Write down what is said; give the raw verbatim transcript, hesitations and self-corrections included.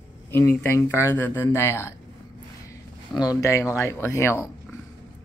Anything further than that. A little daylight will help.